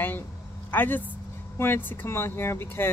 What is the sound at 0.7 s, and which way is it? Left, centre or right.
Speech, left.